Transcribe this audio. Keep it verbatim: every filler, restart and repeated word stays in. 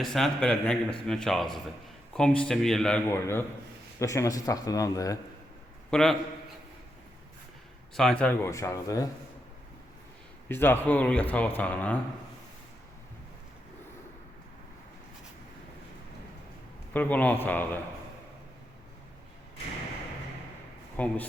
Sənəd bələdiyyənin qiymətləndirmə kağızıdır. Kombi sistemi yerləri qoyulub. Döşəməsi taxtadandır. Bura sanitar qovşağıdır. Biz daxil oluruq yataq otağına. Bura qonaq otağıdır. Kombi.